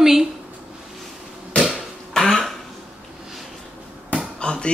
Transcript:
Me. Ah.